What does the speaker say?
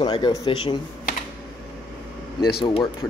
When I go fishing, this will work pretty.